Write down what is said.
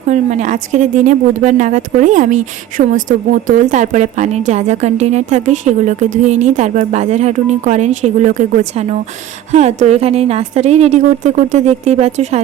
মানে আজকের দিনে বুধবার নাগাদ করেই আমি সমস্ত বোতল, তারপরে পানির যা যা কন্টেনার থাকে সেগুলোকে ধুয়ে নিই, তারপর বাজার হাট উনি করেন সেগুলোকে গোছানো। হ্যাঁ, তো এখানে নাস্তাটাই রেডি করতে করতে দেখতেই পাচ্ছ।